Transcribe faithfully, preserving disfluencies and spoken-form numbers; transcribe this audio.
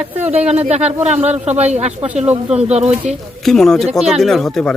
ওটা এখানে দেখার পরে আমরা সবাই আশপাশের লোকজন জড়ো হয়েছে। কি মনে হচ্ছে, এটা কি কতদিনের হতে পারে?